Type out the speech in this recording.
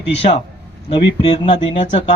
दिशा, नवी प्रेरणा देण्याचं काम.